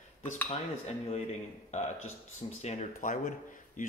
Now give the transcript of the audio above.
This pine is emulating just some standard plywood.